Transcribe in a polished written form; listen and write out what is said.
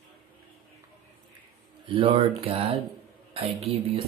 Lord God, I give you